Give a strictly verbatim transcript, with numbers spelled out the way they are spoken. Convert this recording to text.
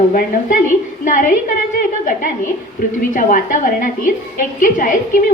नव्याण्णव साली नारळीकरांच्या एका गटाने पृथ्वीच्या वातावरणातील एक्केचाळीस किमी.